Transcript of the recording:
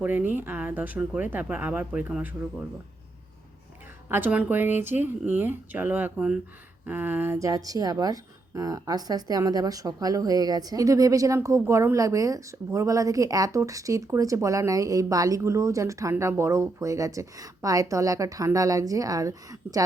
করে নিই, আর দর্শন করে তারপর আবার পরিক্রমা শুরু করব। আচমন করে নিয়েছি, নিয়ে চলো এখন যাচ্ছি আবার। আস্তে আস্তে আমাদের আবার সকালও হয়ে গেছে, কিন্তু ভেবেছিলাম খুব গরম লাগবে, ভোরবেলা থেকে এত শীত করেছে বলা নাই। এই বালিগুলোও যেন ঠান্ডা বরফ হয়ে গেছে, পায়ের তলা একটা ঠান্ডা লাগছে। আর।